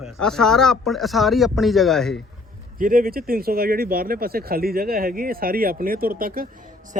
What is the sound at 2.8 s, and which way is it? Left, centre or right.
Speech, right.